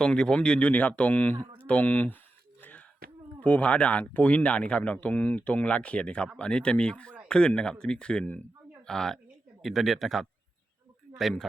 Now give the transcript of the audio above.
ตรงที่ผมยืนอยู่นี่ครับ ตรง ภูผาด่างภูหินด่างนี่ครับพี่น้องตรงหลักเขตนี่ครับ อันนี้จะมีคลื่นนะครับ จะมีคลื่น อินเทอร์เน็ตนะครับ เต็มครับ